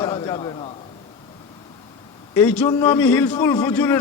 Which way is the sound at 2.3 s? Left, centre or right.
Centre.